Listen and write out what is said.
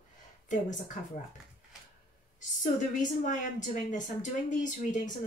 There was a cover-up. So the reason why I'm doing this, I'm doing these readings in